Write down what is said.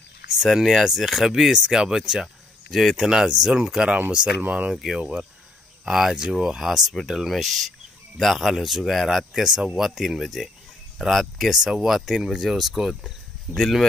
सन्यासी खबीस का बच्चा जो इतना जुल्म करा मुसलमानों के ऊपर, आज वो हॉस्पिटल में दाखिल हो चुका है। रात के 3:15 बजे, रात के 3:15 बजे उसको दिल में।